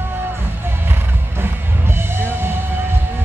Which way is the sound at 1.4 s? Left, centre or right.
Right.